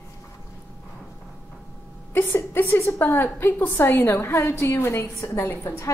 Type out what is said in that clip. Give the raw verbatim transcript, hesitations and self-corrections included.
This, this is about, people say, you know, how do you eat an elephant? How